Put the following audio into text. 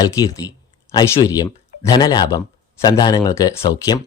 സൽകീർത്തി, ഐശ്വര്യം, ധനലാഭം, സന്താനങ്ങൾക്ക് സൗഖ്യം.